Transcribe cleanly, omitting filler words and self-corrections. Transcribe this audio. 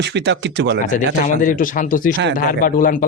পুষ্পিতা কিচ্ছু বলে না। আচ্ছা দেখি আমাদের একটু শান্তশিষ্ট ধার বাট উলান।